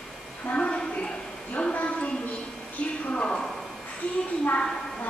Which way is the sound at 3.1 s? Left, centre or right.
Left.